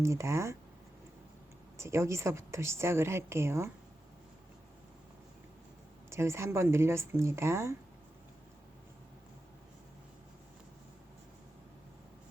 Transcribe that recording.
여기서부터 시작을 할게요. 자, 여기서 한번 늘렸습니다.